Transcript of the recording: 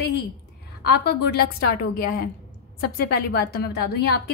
ही आपका good luck start हो गया है। सबसे पहली बात तो मैं बता दूं, ये आपके